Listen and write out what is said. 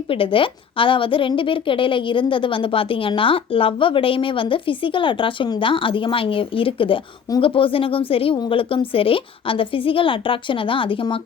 குறிப்பிடுது. அதாவது ரெண்டு பேருக்கு இடையில இருந்தது வந்து பார்த்திங்கன்னா லவ்வை விடையுமே வந்து ஃபிசிக்கல் அட்ராக்ஷன் தான் அதிகமாக இங்கே இருக்குது. உங்கள் பர்சனுக்கும் சரி உங்களுக்கும் சரி அந்த ஃபிசிக்கல் அட்ராக்ஷனை தான் அதிகமாக.